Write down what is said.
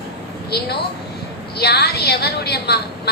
இன்னும் யார் எவருடைய